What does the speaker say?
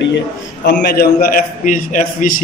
है। अब मैं जाऊंगा FVC।